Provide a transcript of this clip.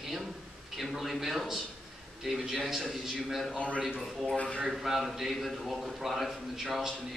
Him, Kimberly Mills, David Jackson, as you met already before, very proud of David, a local product from the Charleston